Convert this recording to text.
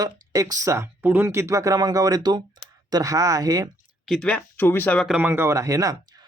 एक्सचा पुढून कितव्या क्रमांकावर येतो? तर हा आहे कितव्या? 24व्या क्रमांकावर आहे ना.